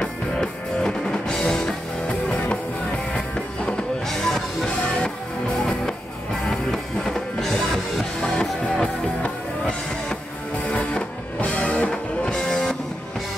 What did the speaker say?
(no speech)